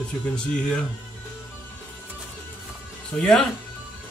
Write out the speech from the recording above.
As you can see here. So yeah.